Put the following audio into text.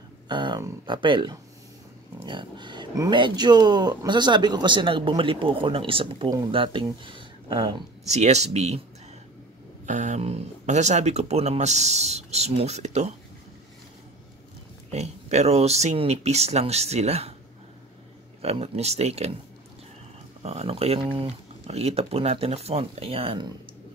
Papel. Ayan. Medyo, masasabi ko kasi na bumili po ako ng isa po pong dating CSB. Masasabi ko po na mas smooth ito. Okay. Pero sing nipis lang sila, if I'm not mistaken. Ano kayang makikita po natin na font? Ayan.